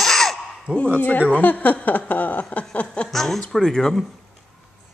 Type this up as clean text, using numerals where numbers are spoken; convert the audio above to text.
Oh, that's a good one. That one's pretty good.